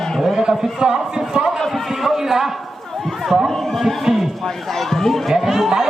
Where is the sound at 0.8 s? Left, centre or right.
Right.